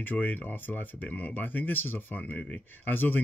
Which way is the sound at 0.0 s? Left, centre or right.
Left.